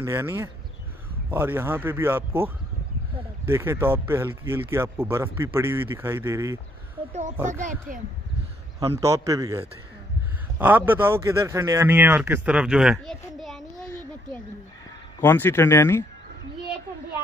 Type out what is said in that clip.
ठंडियानी है और यहाँ पे भी आपको देखें टॉप पे हल्की हल्की आपको बर्फ़ भी पड़ी हुई दिखाई दे रही है। तो टॉप पे गए थे हम टॉप पे भी गए थे। आप बताओ किधर ठंडियानी है और किस तरफ जो है? ये ठंडियानी है, ये नटियानी है। कौन सी ठंडियानी? ये।